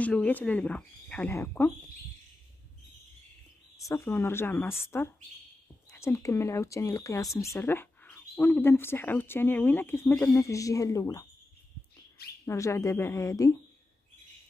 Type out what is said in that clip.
لويات على البرة بحال هكا صافي. ونرجع مع السطر حتى نكمل عاوتاني القياس مسرح، ونبدا نفتح عاوتاني عوينه كيف ما درنا في الجهة الأولى. نرجع دابا عادي.